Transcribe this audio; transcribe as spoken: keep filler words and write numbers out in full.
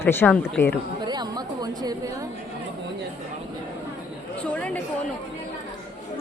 ప్రశాంత్ పేరు. అమ్మకు ఫోన్ చేయపోయా? చూడండి ఫోను.